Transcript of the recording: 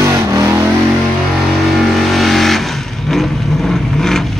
(no speech)